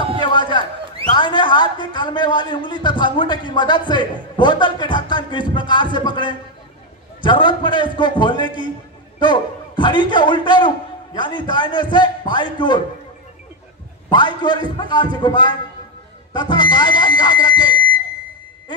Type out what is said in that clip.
की आवाज आए। दाहिने हाथ के कलमे वाली उंगली तथा अंगूठे की मदद से बोतल के ढक्कन को इस प्रकार से पकड़ें। जरूरत पड़े इसको खोलने की तो घड़ी के उल्टे रुख यानी दाहिने से बाईं की ओर इस प्रकार से घुमाएं तथा बार बार याद रखें।